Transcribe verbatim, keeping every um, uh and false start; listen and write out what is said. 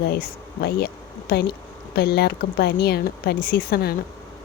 Guys, വയ്യ, പനി. ഇപ്പം എല്ലാവർക്കും പനിയാണ്, പനി സീസണാണ്.